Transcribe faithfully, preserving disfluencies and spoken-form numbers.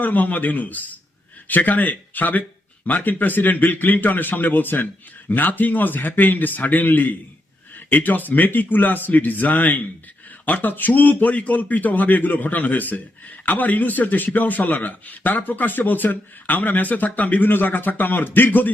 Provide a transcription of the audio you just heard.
মোহাম্মদ ইউনুস সেখানে সাবেক মার্কিন প্রেসিডেন্ট বিল ক্লিন্টনের সামনে বলছেন, "Nothing was happened suddenly, it was meticulously designed." অর্থাৎ সুপরিকল্পিতভাবে এগুলো ঘটানো হয়েছে। আবার ইউনুসের যে সিপাহসালাররা, তারা প্রকাশ্যে বলছেন, আমরা মেসে থাকতাম, বিভিন্ন জায়গা থাকতাম, আমার দীর্ঘদিন।